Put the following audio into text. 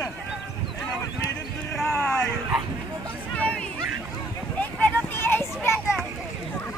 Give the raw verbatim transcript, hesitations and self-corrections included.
En dan het midden draaien. Ik ben nog niet eens verder.